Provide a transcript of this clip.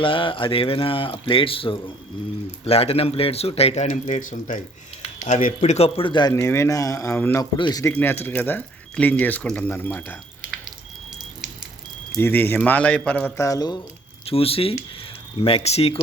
అది ఏమైనా plates, platinum plates, titanium plates ఉంటాయి. అవి ఎప్పటికప్పుడు దాన్ని ఏమైనా ఉన్నప్పుడు ఎసిడిక్ నేచర్ కదా, క్లీన్ చేసుకుంటుంది అనమాట. ఇది హిమాలయ పర్వతాలు చూసి మెక్సికో.